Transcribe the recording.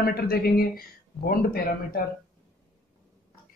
Parameter देखेंगे, bond parameter.